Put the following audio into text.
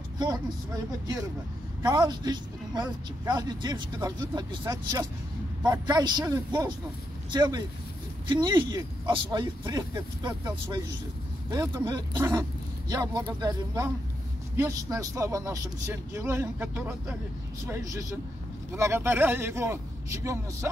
Корни своего дерева. Каждый мальчик, каждая девушка должны написать сейчас, пока ещё не поздно, целые книги о своих предках, кто отдал свою жизнь. Поэтому я благодарен вам. Вечная слава нашим всем героям, которые отдали свою жизнь. Благодаря его живём мы.